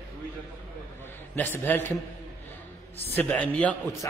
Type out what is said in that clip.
نحسبها لكم 709.